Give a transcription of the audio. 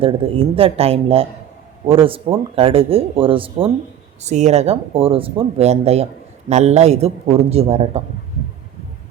வந்துடுது. இந்த டைமில் ஒரு ஸ்பூன் கடுகு, ஒரு ஸ்பூன் சீரகம், ஒரு ஸ்பூன் வெந்தயம். நல்லா இது பொரிஞ்சு வரட்டும்.